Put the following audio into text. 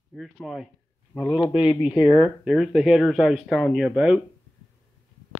Here's my little baby here. There's the headers I was telling you about.